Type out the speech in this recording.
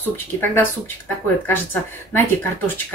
Супчики. Тогда супчик такой, вот, кажется, знаете, картошечка.